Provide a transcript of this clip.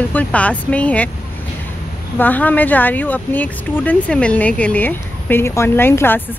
बिल्कुल पास में ही है। वहाँ मैं जा रही हूँ अपनी एक स्टूडेंट से मिलने के लिए। मेरी ऑनलाइन क्लासेस।